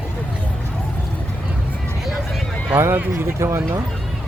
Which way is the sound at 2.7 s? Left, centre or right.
Right.